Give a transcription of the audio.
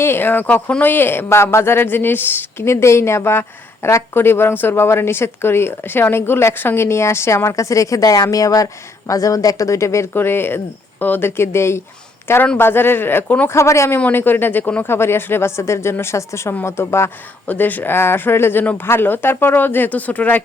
কখনোই বাজারের জিনিস কিনে দেই না বা রাগ করি, বরং ওর বাবারা নিষেধ করি। সে অনেকগুলো একসঙ্গে নিয়ে আসে, আমার কাছে রেখে দেয়, আমি আবার মাঝে মধ্যে একটা দুইটা বের করে ওদেরকে দেই। কারণ বাজারের কোনো খাবারই আমি মনে করি না যে কোনো খাবারই আসলে বাচ্চাদের জন্য স্বাস্থ্যসম্মত বা ওদের শরীরের জন্য ভালো। তারপরও যেহেতু ছোটরা।